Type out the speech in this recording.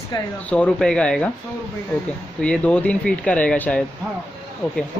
100 रुपये का आएगा। 100 रुपये का। ओके, तो ये 2-3 फीट का रहेगा शायद। हाँ। ओके।